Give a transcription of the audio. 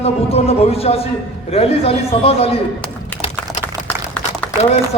न भूतो न भविष्य अशी रॅली झाली, सभा झाली. त्यावेळेस.